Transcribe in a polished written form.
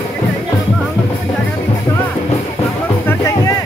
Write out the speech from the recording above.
हम लोग।